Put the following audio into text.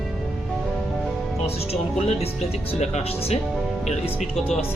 পাওয়ার সুইচটি অন করলে ডিসপ্লেতে কিছু লেখা আসতেছে, এর স্পিড কত আছে।